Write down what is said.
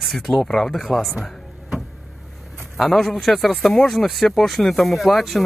Светло, правда, классно? Она уже, получается, растаможена, все пошлины там уплачены.